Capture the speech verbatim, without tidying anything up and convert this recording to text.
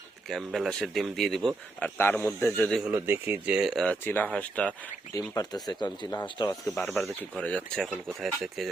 Campbell হাঁসের ডিম দিয়ে দিব। আর তার মধ্যে যদি হলো দেখি যে চীনা হাঁসটা ডিম পারতেছে, কারণ চীনা হাঁসটাও আজকে বারবার দেখি ঘরে যাচ্ছে, এখন কোথায় আছে কে।